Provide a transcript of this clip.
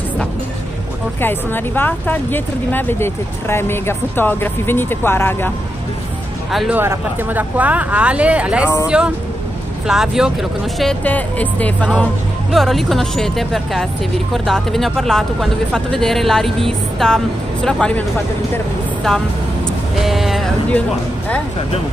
Ci sta. Ok, sono arrivata, dietro di me vedete tre mega fotografi, venite qua raga. Allora, partiamo da qua, Ale, Alessio, Flavio, che lo conoscete, e Stefano. Loro li conoscete perché, se vi ricordate, ve ne ho parlato quando vi ho fatto vedere la rivista sulla quale mi hanno fatto l'intervista. Oddio, eh?